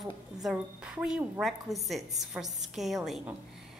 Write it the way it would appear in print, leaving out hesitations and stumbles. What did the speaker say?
The prerequisites for scaling.